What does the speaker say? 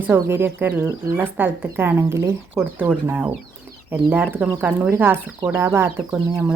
സൗകര്യമൊക്കെ ഉള്ള സ്ഥലത്തേക്കാണെങ്കിൽ കൊടുത്തു വിടണാവും. എല്ലായിടത്തും നമ്മൾ കണ്ണൂർ, കാസർഗോഡ് ആ ഭാഗത്തേക്കൊന്നും നമ്മൾ.